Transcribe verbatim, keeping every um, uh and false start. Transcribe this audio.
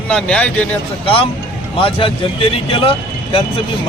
न्याय देण्याचं काम माझ्या जनतेने केलं, त्यांचं मी.